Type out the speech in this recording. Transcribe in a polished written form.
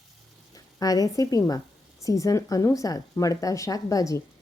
આ રેસીપીમાં સિઝન અનુસાર મળતા શાકભાજી.